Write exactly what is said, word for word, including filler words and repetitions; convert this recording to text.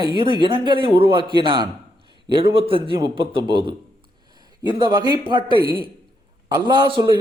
இரு இனங்களை உருவாக்கினான். எழுபத்தஞ்சு முப்பத்தொம்போது. இந்த வகைப்பாட்டை அல்லாஹ் சொல்லுகிறான்.